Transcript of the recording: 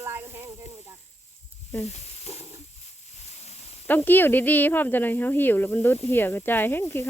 ลายก็แห้งเส้นมาจาก ต้องกิ้วดีๆพร้อมจะหน่อยเขาหิวแล้วมันรุดเหี่ยกระจายแห้งขี้.